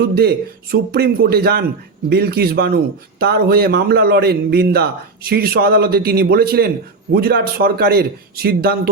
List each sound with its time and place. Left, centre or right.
0.1 s speech: right